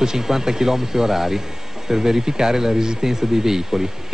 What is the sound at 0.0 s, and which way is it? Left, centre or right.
Speech, centre.